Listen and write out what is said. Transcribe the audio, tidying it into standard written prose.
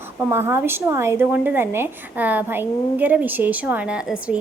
അപ്പോൾ മഹാവിഷ്ണു ആയതുകൊണ്ട് തന്നെ ഭയങ്കര വിശേഷമാണ്. ശ്രീ.